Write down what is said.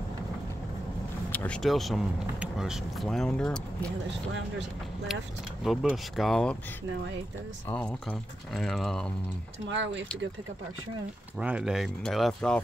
There's still some flounder. Yeah, there's flounders left. A little bit of scallops. No, I ate those. Oh, okay. And tomorrow we have to go pick up our shrimp. Right, they left off.